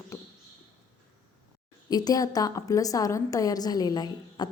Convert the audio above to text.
इथे आता आपलं सारण तयार झालेलं आहे.